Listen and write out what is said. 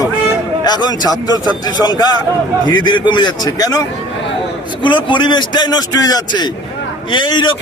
এখন ছাত্রছাত্রীর সংখ্যা ধীরে ধীরে কমে যাচ্ছে। কেন? স্কুলের পরিবেশটাই নষ্ট হয়ে যাচ্ছে। এইরকম।